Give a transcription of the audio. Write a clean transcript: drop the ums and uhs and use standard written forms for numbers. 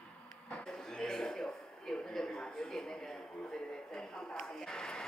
有那个有点那个，对对对，放大。